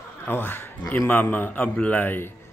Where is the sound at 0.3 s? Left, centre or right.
Left.